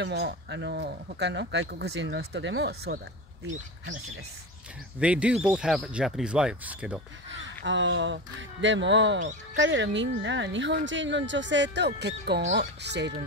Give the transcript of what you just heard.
も、他の外国人の人でもそうだっていう話です。 They do both have Japanese wives, けど。あー、でも、彼らみんな日本人の女性と結婚をしているん。